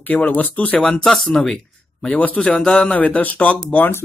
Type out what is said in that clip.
केवळ वस्तू सेवांचाच नव्हे, म्हणजे वस्तू सेवांचा नव्हे तर स्टॉक, बॉन्ड्स.